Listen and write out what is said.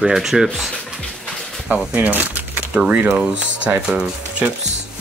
We have chips, jalapeno, Doritos type of chips.